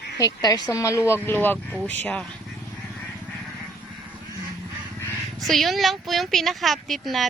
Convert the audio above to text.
Hectare. So maluwag-luwag po siya. So yun lang po yung pinaka-update natin.